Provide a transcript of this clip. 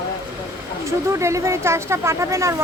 শুধু ডেলিভারি চার্জটা পাঠাবেন আর।